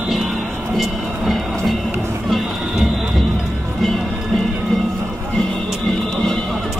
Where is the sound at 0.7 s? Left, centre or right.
Centre.